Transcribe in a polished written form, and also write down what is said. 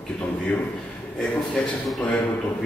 Και των δύο. Έχω φτιάξει αυτό το έργο το οποίο